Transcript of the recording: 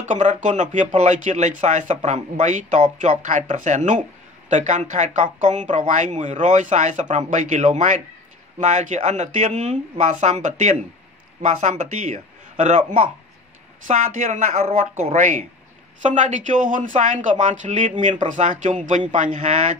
កម្រិតគុណភាពផ្លូវជាតិលេខ48តភ្ជាប់ខេត្តព្រះសីហនុទៅកាន់ខេត្តកោះកុងប្រវែង148គីឡូម៉ែត្រ ដែលជាឥណទានបាទសម្បទានបាទសម្បទារបស់សាធារណរដ្ឋកូរ៉េ។ សម្ដេចតេជោហ៊ុនសែនក៏បានឆ្លៀតមានប្រសាសន៍ជុំវិញបញ្ហា